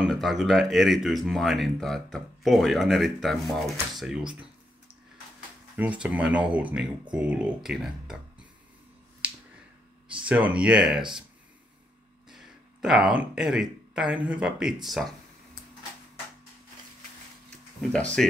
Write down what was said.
Annetaan kyllä erityismaininta, että pohja on erittäin maukas se just semmoinen ohut niin kuin kuuluukin, että se on jees. Tää on erittäin hyvä pizza. Mitäs siinä?